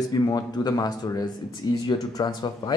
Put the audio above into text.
USB mode to the Masterage. It's easier to transfer files.